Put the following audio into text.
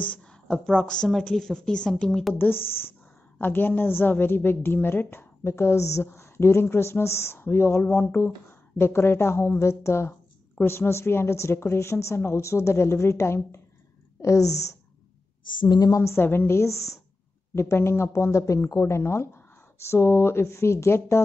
Approximately 50 centimeters. This again is a very big demerit, because during Christmas we all want to decorate our home with the Christmas tree and its decorations, and also the delivery time is minimum 7 days depending upon the pin code and all. So if we get a